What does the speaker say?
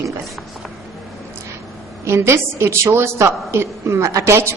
In this, it shows the attachment.